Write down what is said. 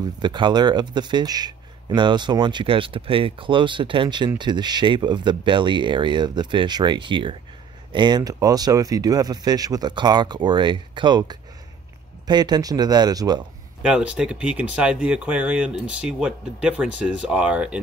The color of the fish, and I also want you guys to pay close attention to the shape of the belly area of the fish right here. And also, if you do have a fish with a cock or a coke, pay attention to that as well. Now let's take a peek inside the aquarium and see what the differences are in